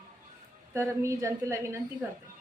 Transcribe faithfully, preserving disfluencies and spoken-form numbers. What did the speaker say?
तर मी जनतेला विनंती करते.